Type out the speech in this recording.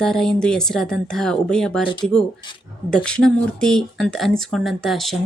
ಎಂದು ಹೆಸರಾದಂತಹ ಉಭಯ ಭಾರತಿಗೂ ದಕ್ಷಿಣಮೂರ್ತಿ ಅಂತ ಅನಿಸ್ಕೊಂಡಂಥ.